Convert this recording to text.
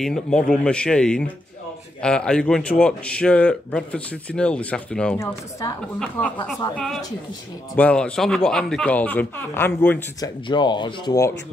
Model Machine. Are you going to watch Bradford City nil this afternoon? No, it's a start at 1 o'clock. That's what the cheeky shit. Well, it's only what Andy calls them. I'm going to take George to watch.